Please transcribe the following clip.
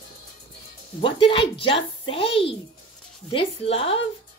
What did I just say? This love?